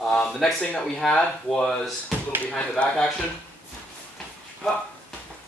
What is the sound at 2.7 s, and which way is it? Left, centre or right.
Speech, left.